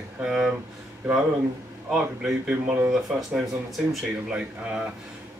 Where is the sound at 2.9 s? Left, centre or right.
Centre.